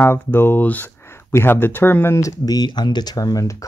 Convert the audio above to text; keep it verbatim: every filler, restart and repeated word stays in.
Have those, we have determined the undetermined.